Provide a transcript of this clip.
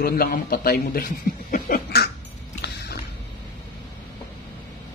Lang ang mapatay mo din.